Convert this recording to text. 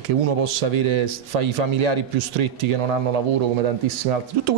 Che uno possa avere i familiari più stretti che non hanno lavoro come tantissimi altri. Tutto.